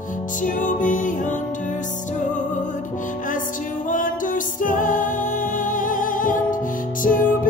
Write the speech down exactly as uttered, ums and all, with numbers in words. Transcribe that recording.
To be understood as to understand, to